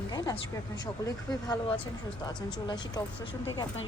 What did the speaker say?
আজকে আপনারা সকলেই খুবই ভালো আছেন, সুস্থ আছেন। চলে আসি টপ ফ্যাশন থেকে আপনার।